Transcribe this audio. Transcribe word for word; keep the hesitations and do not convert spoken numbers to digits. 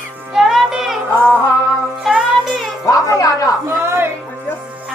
ఏమండి? ఆహా. ఏమండి? బాబులారా. ఓయ్.